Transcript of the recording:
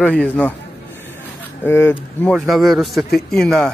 Рогізно. Можна виростити і на